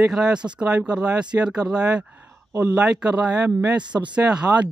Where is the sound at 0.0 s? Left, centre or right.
Centre.